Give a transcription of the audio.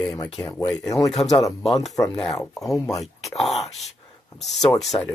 Game. I can't wait. It only comes out a month from now. Oh my gosh. I'm so excited.